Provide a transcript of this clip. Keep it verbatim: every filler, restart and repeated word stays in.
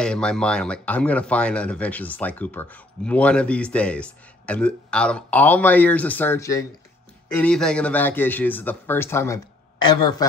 In my mind, I'm like, I'm gonna find an Adventures of Sly Cooper one of these days. And out of all my years of searching, anything in the back issues is the first time I've ever found.